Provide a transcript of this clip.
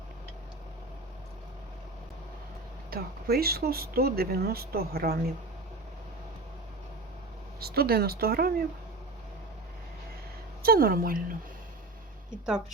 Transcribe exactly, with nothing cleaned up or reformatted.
Так, вийшло сто дев'яносто грамів. сто дев'яносто грамів. Це нормально. І так,